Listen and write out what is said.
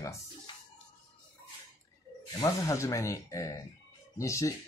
ます。まずはじめに、西